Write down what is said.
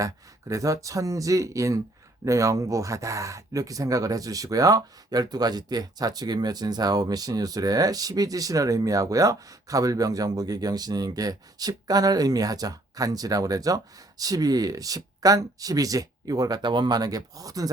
그래서 천지인 영부하다 이렇게 생각을 해주시고요. 12가지 띠 자축인묘 진사오미 신유술의 12지신을 의미하고요. 갑을병정무기경신인계 10간을 의미하죠. 간지라고 그러죠. 12, 10간 12지 이걸 갖다 원만하게 모든